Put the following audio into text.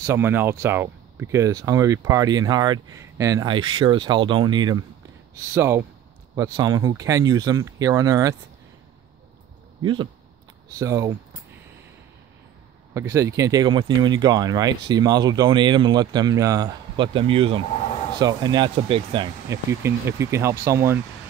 Someone else out, because I'm going to be partying hard and I sure as hell don't need them. So let someone who can use them here on earth use them. So, like I said, you can't take them with you when you're gone, right? So you might as well donate them and let them use them. So, and that's a big thing. If you can help someone